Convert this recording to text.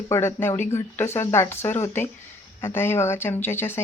पडत नाही, एवढी घट्टसर दाटसर होते. आता हे बघा, चमच्याच्या.